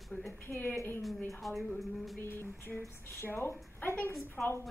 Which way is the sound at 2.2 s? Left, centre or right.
Left.